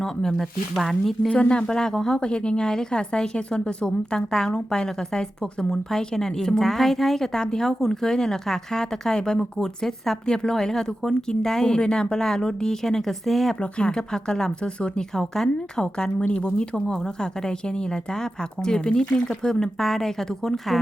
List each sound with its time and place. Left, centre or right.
0.0 s speech: centre
1.3 s speech: left; by 13.5 s centre
13.6 s speech: left
15.1 s speech: centre
16.8 s speech: centre